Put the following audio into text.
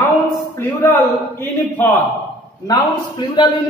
Nouns plural in form. Nouns plural in.